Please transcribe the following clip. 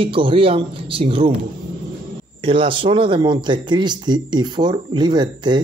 Y corrían sin rumbo. En la zona de Montecristi y Fort Liberté,